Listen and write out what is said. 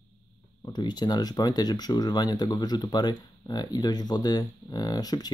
Oczywiście należy pamiętać, że przy używaniu tego wyrzutu pary ilość wody szybciej